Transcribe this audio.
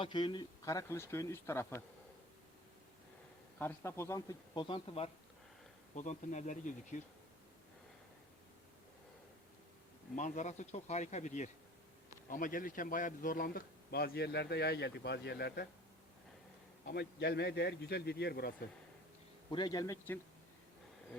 Köyünü, Karakılıç köyünün üst tarafı. Karşıda Pozantı var. Pozantı'nın evleri gözüküyor. Manzarası çok harika bir yer. Ama gelirken bayağı bir zorlandık. Bazı yerlerde yaya geldik, bazı yerlerde. Ama gelmeye değer güzel bir yer burası. Buraya gelmek için